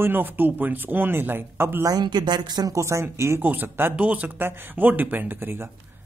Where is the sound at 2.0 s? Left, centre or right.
Right.